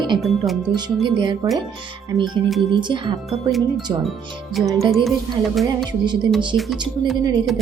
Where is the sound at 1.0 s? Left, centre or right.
Centre.